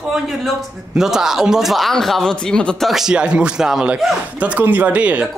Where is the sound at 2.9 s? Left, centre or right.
Centre.